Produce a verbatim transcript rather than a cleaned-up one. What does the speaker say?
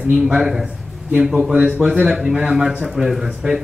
Yasmín Vargas, quien poco después de la primera marcha por el respeto.